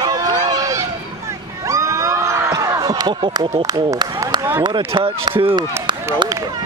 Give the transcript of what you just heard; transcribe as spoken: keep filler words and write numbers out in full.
Oh, what a touch, too.